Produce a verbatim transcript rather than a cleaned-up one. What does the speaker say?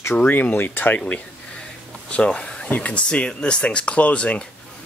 Extremely tightly. So you can see this thing's closing.